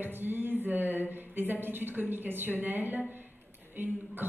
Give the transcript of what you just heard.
Des aptitudes communicationnelles, une